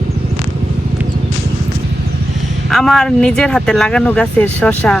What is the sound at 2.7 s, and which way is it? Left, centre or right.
Speech, centre.